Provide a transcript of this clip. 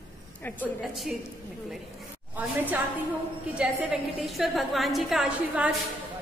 अच्छी निकले। और मैं चाहती हूँ कि जैसे वेंकटेश्वर भगवान जी का आशीर्वाद।